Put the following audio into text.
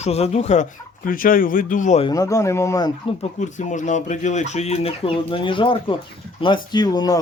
Що задуха, включаю, видуваю. На даний момент, ну, по куртці можна определити, що їй не холодно, ні жарко. На стіл у нас.